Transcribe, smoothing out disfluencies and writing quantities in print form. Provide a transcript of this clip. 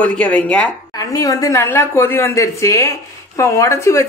கொதிக்க வைங்க. தண்ணி வந்து நல்லா கொதி வந்துருச்சு. இப்போ உடச்சி வச்சு.